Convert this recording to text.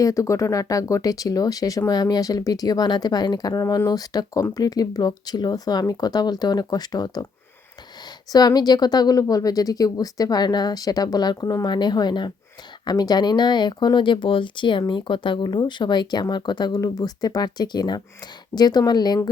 যেহেতু ঘটনাটা ঘটেছিল সে সময় আমি আসলে ভিডিও বানাতে পারিনি, কারণ আমার নোজটা কমপ্লিটলি ব্লক ছিল। সো আমি কথা বলতে অনেক কষ্ট হতো। সো আমি যে কথাগুলো বলবো যদি কেউ বুঝতে পারে না, সেটা বলার কোনো মানে হয় না। আমি জানি না এখনও যে বলছি আমি কথাগুলো, সবাইকে আমার কথাগুলো বুঝতে পারছে কি না, যেহেতু আমার ল্যাঙ্গুয়েজ।